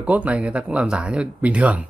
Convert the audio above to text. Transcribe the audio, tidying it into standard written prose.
Code này người ta cũng làm giả như bình thường.